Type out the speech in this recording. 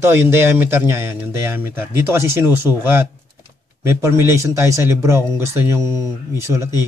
Ito, yung diameter niya, yan, yung diameter. Dito kasi sinusukat. May formulation tayo sa libro kung gusto nyong isulat,